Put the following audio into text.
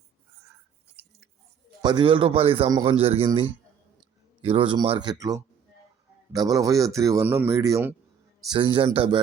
10,000 రూపాయలు అయితే అమ్మకం జరిగింది ఈరోజు మార్కెట్లో. 5531 మీడియం సింజెంటా.